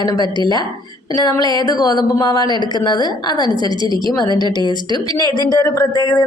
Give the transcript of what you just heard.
പറ്റില്ല. പിന്നെ നമ്മൾ ഏത് ഗോതമ്പ് മാവാണ് എടുക്കുന്നത് അതനുസരിച്ചിരിക്കും അതിന്റെ ടേസ്റ്റും. പിന്നെ ഇതിന്റെ ഒരു പ്രത്യേകത.